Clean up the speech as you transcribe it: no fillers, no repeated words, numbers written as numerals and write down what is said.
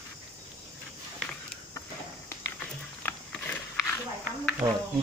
Rồi.